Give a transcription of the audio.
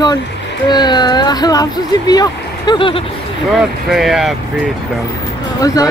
On, lapsus je bio. To te ja pitam.